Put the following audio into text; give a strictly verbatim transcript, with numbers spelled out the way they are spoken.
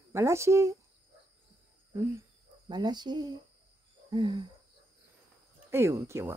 말라씨, 음, 말라씨, 음. 에휴, 귀여워.